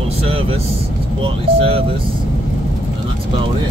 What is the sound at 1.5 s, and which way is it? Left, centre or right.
Speech, right.